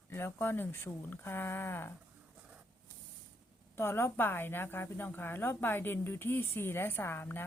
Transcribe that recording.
แล้วก็10ค่ะ ต่อรอบบ่ายนะคะ พี่น้องคะรอบบ่ายเด่นอยู่ที่4และ3นะ